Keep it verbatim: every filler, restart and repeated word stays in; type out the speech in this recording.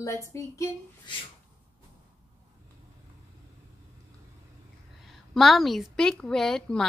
Let's begin. Mommy's Big Red Mommy.